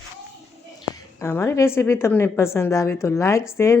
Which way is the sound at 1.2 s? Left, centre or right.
Centre.